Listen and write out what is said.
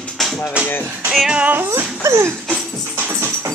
Loving it. Ew.